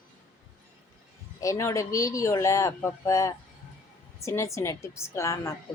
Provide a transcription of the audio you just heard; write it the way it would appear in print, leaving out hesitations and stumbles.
என்னோடய வீடியோவில் அப்பப்போ சின்ன சின்ன டிப்ஸ்க்கெலாம் நான்.